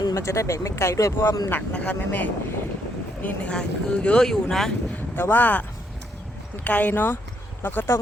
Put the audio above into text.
มันจะได้แบกไม่ไกลด้วยเพราะว่ามันหนักนะคะแม่ๆ นี่นะคะคือเยอะอยู่นะ แต่ว่า มันไกลเนาะเราก็ต้อง